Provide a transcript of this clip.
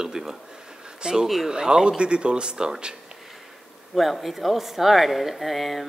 Diva. So Thank you. How did it all start? Well, it all started.